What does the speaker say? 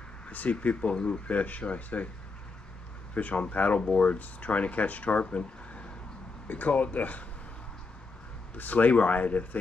I see people who fish, I say, fish on paddle boards trying to catch tarpon. They call it the sleigh ride. If